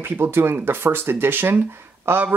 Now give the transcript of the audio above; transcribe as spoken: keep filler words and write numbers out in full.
People doing the first edition uh,